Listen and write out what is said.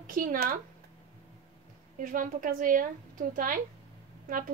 Kina. Już wam pokazuję tutaj. Na